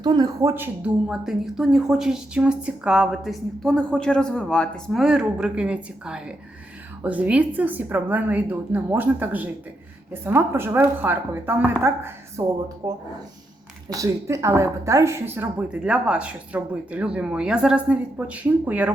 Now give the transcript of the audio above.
Ніхто не хоче думати, ніхто не хоче чимось цікавитись, ніхто не хоче розвиватись, мої рубрики не цікаві. Ось звідси всі проблеми йдуть, не можна так жити. Я сама проживаю в Харкові, там не так солодко жити, але я питаю щось робити, для вас щось робити, любі мої. Я зараз на відпочинку, я